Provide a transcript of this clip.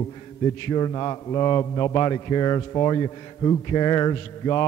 that you're not loved, nobody cares for you. Who cares? God.